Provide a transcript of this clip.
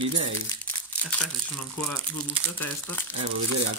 Dei. Aspetta, ci sono ancora due buste a testa. Voglio vedere.